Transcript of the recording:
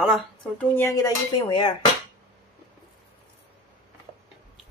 好了，从中间给它一分为二。